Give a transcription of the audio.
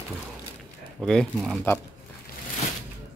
Oke, mantap.